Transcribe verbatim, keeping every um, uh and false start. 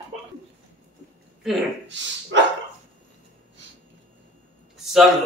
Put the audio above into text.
Mm. Son of